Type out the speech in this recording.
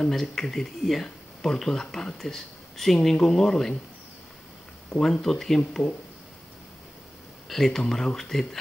Mercadería por todas partes, sin ningún orden. ¿Cuánto tiempo le tomará a usted?